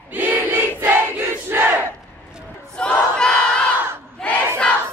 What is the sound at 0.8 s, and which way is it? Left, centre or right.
Battle cry, right.